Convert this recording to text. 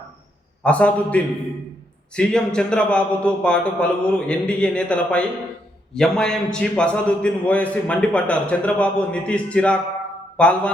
Asaduddin. CM చంద్రబాబుతో పాటు పలువురు ఎన్డీఏ నేతలపై ఎంఐఎం చీఫ్ అసదుద్దీన్ ఓవైసీ మండిపడ్డారు. చంద్రబాబు, నితీష్, చిరాగ్ పాస్వాన్.